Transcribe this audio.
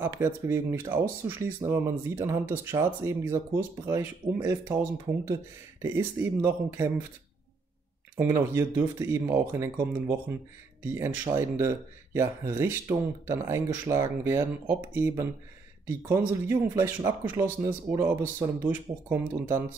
Abwärtsbewegung nicht auszuschließen, aber man sieht anhand des Charts eben, dieser Kursbereich um 11.000 Punkte, der ist eben noch umkämpft. Und genau hier dürfte eben auch in den kommenden Wochen die entscheidende, ja, Richtung dann eingeschlagen werden, ob eben die Konsolidierung vielleicht schon abgeschlossen ist oder ob es zu einem Durchbruch kommt und dann